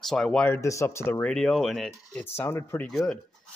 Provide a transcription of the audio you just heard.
So I wired this up to the radio and it sounded pretty good.